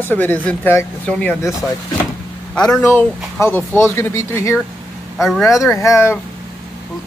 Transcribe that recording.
Rest of it is intact. It's only on this side. I don't know how the flow is going to be through here. I'd rather have